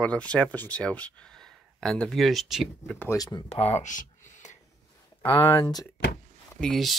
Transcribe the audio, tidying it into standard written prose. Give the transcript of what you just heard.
Or they've serviced themselves and they've used cheap replacement parts. And these